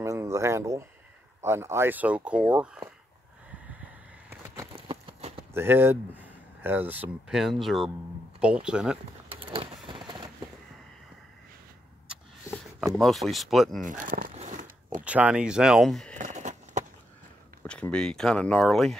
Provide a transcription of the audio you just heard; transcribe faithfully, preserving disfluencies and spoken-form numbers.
In the handle, an isocore. The head has some pins or bolts in it. I'm mostly splitting old Chinese elm, which can be kind of gnarly.